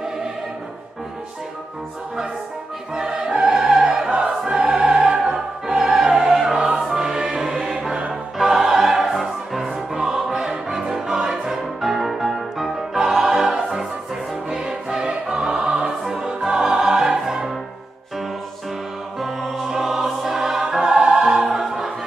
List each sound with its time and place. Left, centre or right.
2.9 s music: centre
4.3 s choir: centre
5.9 s music: centre
16.0 s music: centre
19.1 s music: centre
21.5 s choir: centre